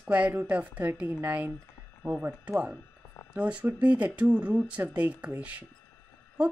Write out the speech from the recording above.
Square root of 39 over 12. Those would be the two roots of the equation. Hope